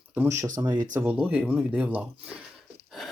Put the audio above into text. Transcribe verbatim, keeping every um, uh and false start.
Тому що саме яйце вологе і воно віддає влагу.